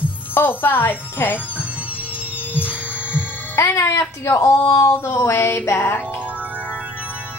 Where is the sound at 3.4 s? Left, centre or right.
Left.